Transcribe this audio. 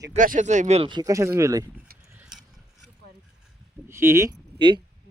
हे कशाचं आहे बेल? हे कशाचं बेल आहे? ही ही ही.